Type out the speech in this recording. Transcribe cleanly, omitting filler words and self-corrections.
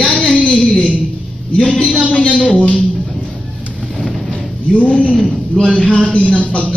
Kaya niya hinihiling, yung tinamo niya noon, yung luwalhati ng pagka.